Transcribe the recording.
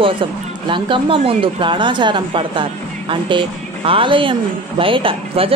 కోసం లంకమ్మ ముందు ప్రాణాచారం పడతారు. అంటే ఆలయం బయట ధ్వజ